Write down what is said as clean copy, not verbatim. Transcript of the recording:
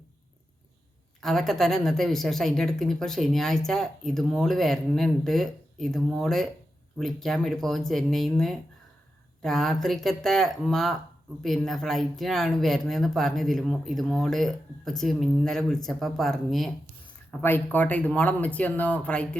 അതൊക്കെ തന്നെ ഇന്നത്തെ വിശേഷം. അതിന്റെ ഇടയ്ക്ക് ഇനിയിപ്പോൾ ശനിയാഴ്ച ഇതുമോള് വരുന്നുണ്ട്. ഇതുമോള് വിളിക്കാൻ വേണ്ടി പോകും ചെന്നൈയിൽ നിന്ന്. രാത്രിക്കത്തെ ഉമ്മ പിന്നെ ഫ്ലൈറ്റിനാണ് വരുന്നതെന്ന് പറഞ്ഞ് ഇതുമോള് ഉപ്പച്ചി ഇന്നലെ വിളിച്ചപ്പോൾ പറഞ്ഞ്. അപ്പോൾ ആയിക്കോട്ടെ, ഇതുമോളെ ഉമ്മച്ചി ഒന്ന് ഫ്ലൈറ്റ്.